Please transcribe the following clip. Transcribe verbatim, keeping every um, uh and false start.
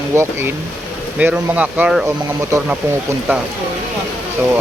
Walk-in, meron mga car o mga motor na pumupunta. So